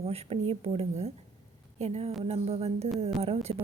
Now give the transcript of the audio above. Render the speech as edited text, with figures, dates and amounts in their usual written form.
Wash பண்ணியே போடுங்க. ஏன்னா நம்ம வந்து மரம் வச்சு.